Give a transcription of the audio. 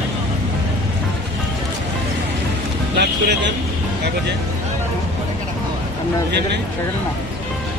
Flat করে দেন কাগজে। না।